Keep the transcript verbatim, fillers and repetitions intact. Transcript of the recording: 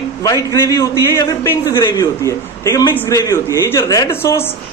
White gravy होती है या फिर पिंक ग्रेवी होती है, ठीक है, मिक्स ग्रेवी होती है। ये जो रेड सॉस।